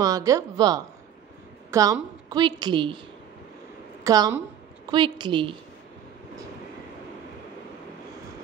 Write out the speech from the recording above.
வா. Come quickly. Come quickly.